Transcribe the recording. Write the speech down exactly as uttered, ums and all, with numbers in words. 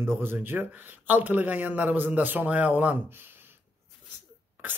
Dokuzuncu. Altılı ganyanlarımızın da son ayağı olan.